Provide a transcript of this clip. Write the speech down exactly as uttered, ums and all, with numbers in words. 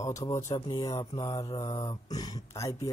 অথবা হচ্ছে আপনি আপনার আইপি।